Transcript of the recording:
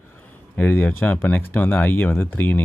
எழுதியாச்சா? இப்போ நெக்ஸ்ட்டு வந்து ஐயை வந்து 3ன்னு.